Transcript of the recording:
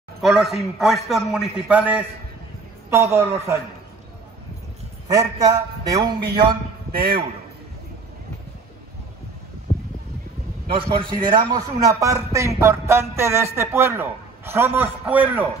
Con los impuestos municipales todos los años. Cerca de 1 millón de euros. Nos consideramos una parte importante de este pueblo. Somos pueblo.